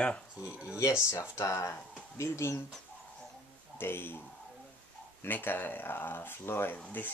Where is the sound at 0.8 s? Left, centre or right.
Left.